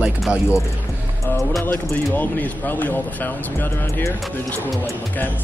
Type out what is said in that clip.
Like about UAlbany? What I like about UAlbany is probably all the fountains we got around here. They're just cool to look at.